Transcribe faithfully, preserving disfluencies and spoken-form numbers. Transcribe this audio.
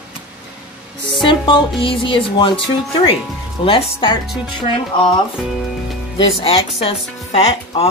Simple, easy as one, two, three. Let's start to trim off this excess fat off.